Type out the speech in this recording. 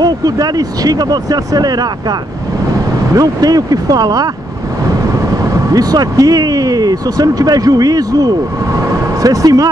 Ronco dela instiga você a acelerar, cara. Não tenho o que falar. Isso aqui, se você não tiver juízo, você se mata.